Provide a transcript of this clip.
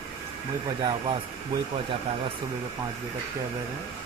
वही पहुँचा पाएगा सुबह के 5 बजे तक 6 बजे।